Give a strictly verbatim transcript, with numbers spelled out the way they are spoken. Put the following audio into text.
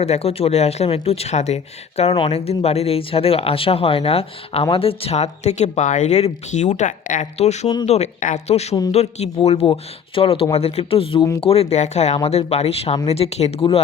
দেখো চলে আসলাম একটু ছাদে, কারণ অনেক দিন বাড়ির এই ছাদে আসা হয় না। আমাদের ছাদ থেকে বাইরের ভিউটা এত সুন্দর, এত সুন্দর কি বলবো। চলো তোমাদেরকে একটু জুম করে দেখায় আমাদের বাড়ির সামনে যে ক্ষেতগুলো।